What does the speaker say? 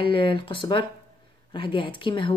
القزبر راه قاعد كيما هو.